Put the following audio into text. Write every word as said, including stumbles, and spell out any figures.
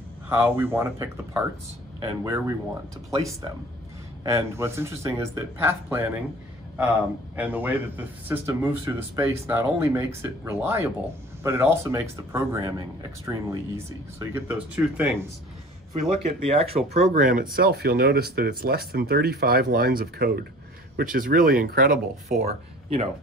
How we want to pick the parts and where we want to place them. And what's interesting is that path planning um, and the way that the system moves through the space not only makes it reliable, but it also makes the programming extremely easy. So you get those two things. If we look at the actual program itself, you'll notice that it's less than thirty-five lines of code, which is really incredible for, you know,